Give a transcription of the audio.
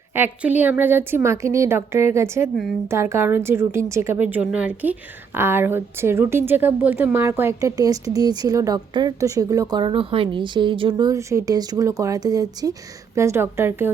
Actually আমরা যাচ্ছি মাকে নিয়ে ডক্টরের কাছে, তার কারণ হচ্ছে রুটিন চেক আপের জন্য আর কি। আর হচ্ছে routine check up বলতে মার কয়েকটা টেস্ট দিয়েছিল ডক্টর, তো সেগুলো করানো হয়নি, সেই জন্য সেই টেস্টগুলো করাতে যাচ্ছি। প্লাস ডক্টরকে।